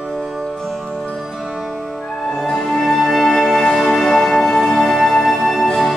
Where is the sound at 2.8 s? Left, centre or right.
Centre.